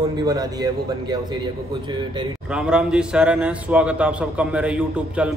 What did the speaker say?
भी बना दिया है, वो बन गया उस एरिया को कुछ। राम राम जी सारा ने, स्वागत है आप सबका मेरे यूट्यूब चैनल।